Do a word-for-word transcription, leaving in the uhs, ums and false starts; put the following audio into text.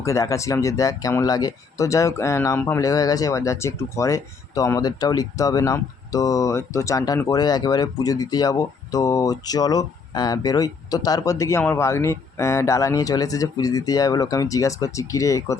ওকে দেখাচ্ছিলাম যে দেখ কেমন লাগে। তো যাই হোক, নাম ফাম লেখা হয়ে গেছে, এবার যাচ্ছি একটু ঘরে। তো আমাদেরটাও লিখতে হবে নাম। তো তো চান টান করে একেবারে পুজো দিতে যাব। তো চলো বেরোই। তো তারপর দেখি আমার ভাগ্নি ডালা নিয়ে চলে এসেছে, পুজো দিতে যাবে বলে। ওকে আমি জিজ্ঞাসা করছি, কীরে? কোথায়?